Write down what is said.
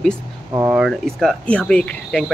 और इसका यहाँ पे एक टैंक।